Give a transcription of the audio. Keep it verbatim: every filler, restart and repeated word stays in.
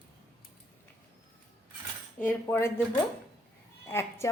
এরপরে দেব এক।